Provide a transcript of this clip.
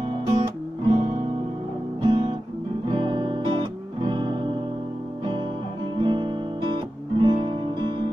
(no speech)